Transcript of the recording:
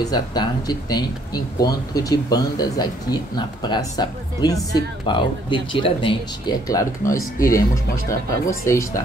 À tarde tem encontro de bandas aqui na praça principal de Tiradentes. E é claro que nós iremos mostrar para vocês, tá?